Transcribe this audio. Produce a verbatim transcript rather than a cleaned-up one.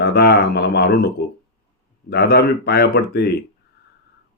दादा, मला मारू नको. दादा, मी पाया पडते.